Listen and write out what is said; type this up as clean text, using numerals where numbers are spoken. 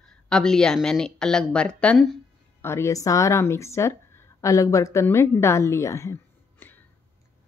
अब लिया है मैंने अलग बर्तन और ये सारा मिक्सचर अलग बर्तन में डाल लिया है।